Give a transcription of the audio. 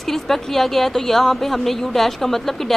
की रिस्पेक्ट लिया गया है, तो यहाँ पे हमने you dash का मतलब कि।